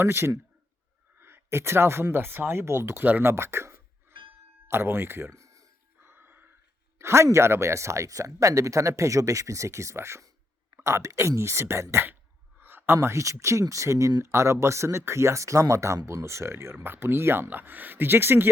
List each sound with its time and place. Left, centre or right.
0.0 s speech: right
3.0 s speech: right
3.2 s speech: right
5.4 s a sound: right
6.0 s music: right
7.0 s speech: right
12.5 s a sound: right
13.4 s speech: right
16.7 s speech: right